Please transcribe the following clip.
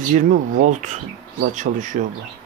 120 voltla çalışıyor bu.